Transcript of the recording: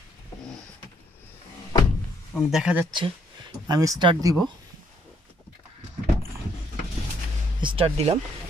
এবং দেখা যাচ্ছে আমি স্টার্ট দিব, স্টার্ট দিলাম।